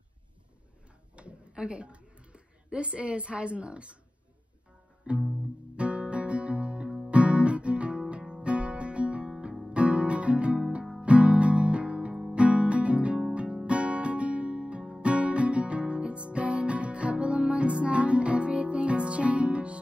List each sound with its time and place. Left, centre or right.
1.1 s a sound: right
5.1 s music: right
5.8 s guitar: right
7.1 s music: right
12.1 s music: centre
12.4 s music: right